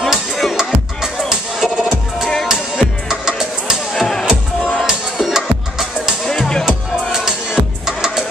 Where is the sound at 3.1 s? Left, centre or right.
Centre.